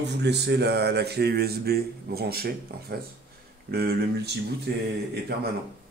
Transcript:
Vous laissez la clé USB branchée, en fait, le multiboot est permanent.